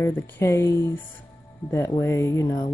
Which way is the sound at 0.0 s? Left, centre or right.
Centre.